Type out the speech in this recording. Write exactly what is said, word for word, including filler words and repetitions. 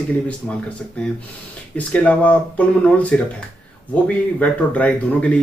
के लिए भी इस्तेमाल कर सकते हैं। इसके अलावा पल्मोनोल सिरप है, वो भी वेट और ड्राई दोनों के लिए।